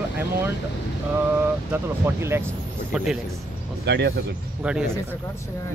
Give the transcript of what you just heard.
Amount जातलो 40 लॅक्स. 40 लॅक्स. गाडी आसा. गाडी आसा.